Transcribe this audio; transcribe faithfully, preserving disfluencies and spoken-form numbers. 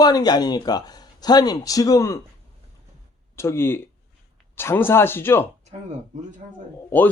하는 게 아니니까. 사장님, 지금 저기 장사하시죠? 장사, 우리 장사해. 어디서?